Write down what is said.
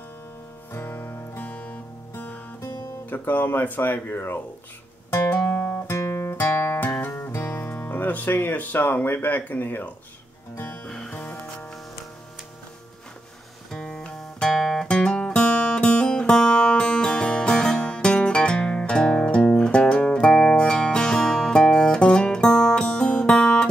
Took all my 5-year-olds. I'm going to sing you a song way back in the hills.